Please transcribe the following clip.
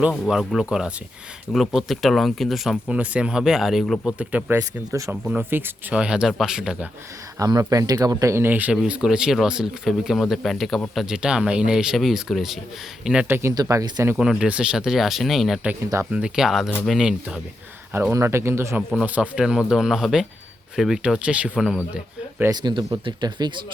ওয়ার্কগুলো করা আছে। এগুলো প্রত্যেকটা লং কিন্তু সম্পূর্ণ সেম হবে। আর এগুলো প্রত্যেকটা প্রাইস কিন্তু সম্পূর্ণ ফিক্সড 6500 টাকা। আমরা প্যান্টের কাপড়টা ইনার হিসেবে ইউজ করেছি, র সিল্ক ফেব্রিকের মধ্যে প্যান্টের কাপড়টা যেটা আমরা ইনার হিসেবে ইউজ করেছি। ইনারটা কিন্তু পাকিস্তানি কোনো ড্রেসের সাথে যে আসে না, ইনারটা কিন্তু আপনাদেরকে আলাদাভাবে নিয়ে নিতে হবে। আর ওড়নাটা কিন্তু সম্পূর্ণ সফটের মধ্যে ওড়না হবে, ফেব্রিকটা হচ্ছে শিফনের মধ্যে। প্রাইস কিন্তু প্রত্যেকটা ফিক্সড।